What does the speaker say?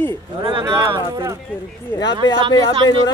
यहाँ पे, यहाँ पे, यहाँ पे।